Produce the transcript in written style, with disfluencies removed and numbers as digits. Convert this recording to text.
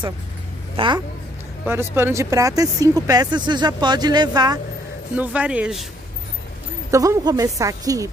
Tá? Agora os panos de prata é 5 peças, você já pode levar no varejo. Então vamos começar aqui.